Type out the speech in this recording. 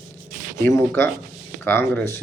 DMK, Congress.